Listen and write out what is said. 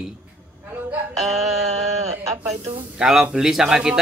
Apa itu? Kalau beli sama kita.